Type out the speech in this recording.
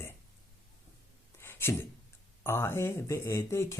Şimdi AE ve ED.